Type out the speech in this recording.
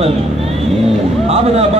Haben aber.